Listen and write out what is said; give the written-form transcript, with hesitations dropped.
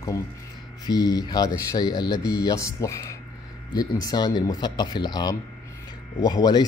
في هذا الشيء الذي يصلح للإنسان المثقف العام، وهو ليس.